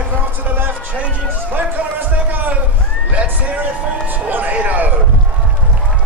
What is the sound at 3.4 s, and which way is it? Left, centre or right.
A man's voice, right.